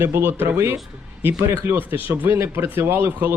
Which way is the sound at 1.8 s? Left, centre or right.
Right.